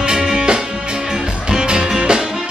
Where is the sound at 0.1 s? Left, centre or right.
Right.